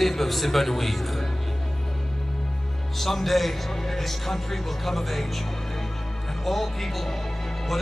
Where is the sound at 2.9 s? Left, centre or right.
Centre.